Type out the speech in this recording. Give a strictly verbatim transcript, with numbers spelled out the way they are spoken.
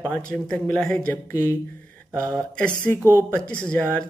पाँच रैंक तक मिला है, जबकि एससी को पच्चीस हज़ार।